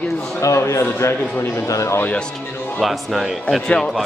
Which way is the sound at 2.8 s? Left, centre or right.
Centre.